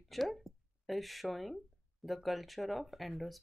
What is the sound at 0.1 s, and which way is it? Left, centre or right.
Speech, centre.